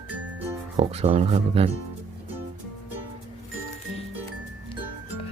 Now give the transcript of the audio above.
62นะครับทุกท่าน